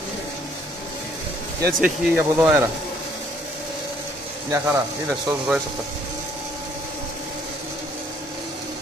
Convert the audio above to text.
Και έτσι έχει από εδώ αέρα. Μια χαρά. Είδες, σώζουν ζωές αυτά.